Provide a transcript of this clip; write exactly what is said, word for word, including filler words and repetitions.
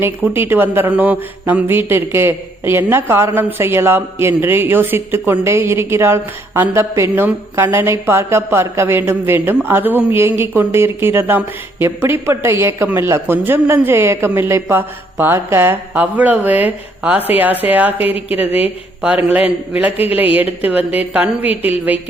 கூட்டிட்டு வந்துடணும் நம் வீட்டிற்கு, என்ன காரணம் செய்யலாம் என்று யோசித்து கொண்டே இருக்கிறாள். அந்த பெண்ணும் கண்ணனை பார்க்க பார்க்க வேண்டும் வேண்டும் அதுவும் ஏங்கிக் கொண்டு இருக்கிறதாம். எப்படிப்பட்ட ஏக்கம் இல்லை, கொஞ்சம் நஞ்ச ஏக்கம் இல்லைப்பா. பார்க்க அவ்வளவு ஆசை ஆசையாக இருக்கிறது. பாருங்களேன், விளக்குகளை எடுத்து வந்து தன் வீட்டில் வைக்க.